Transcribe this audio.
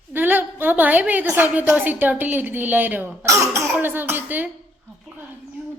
നല്ല ആ മഴ പെയ്ത സമയത്ത് സിറ്റ് ഔട്ടിൽ ഇരുന്നില്ലായിരുന്നോ? അത് തണുപ്പുള്ള സമയത്ത്. അപ്പൊ കളഞ്ഞു.